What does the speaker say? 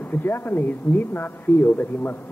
The Japanese need not feel that he must.